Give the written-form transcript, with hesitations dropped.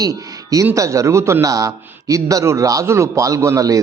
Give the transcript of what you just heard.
ఇంత జరుగుతున్నా ఇద్దరు రాజులు పాల్గొనలేదు.